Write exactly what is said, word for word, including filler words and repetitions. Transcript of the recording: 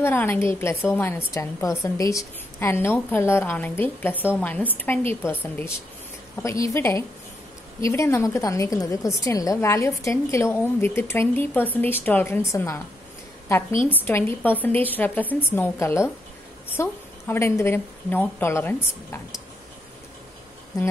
ആണെങ്കിൽ plus or minus ten percentage and no colour ആണെങ്കിൽ plus or minus twenty percentage. അപ്പോൾ ഇവിടെ ഇവിടെ നമുക്ക് തന്നിരിക്കുന്നത് ക്വസ്റ്റ്യനിൽ value of ten kilo ohm with twenty percentage tolerance എന്നാണ്. That means twenty percentage represents no colour. So അവിടെ എന്ത് വരും? No tolerance band.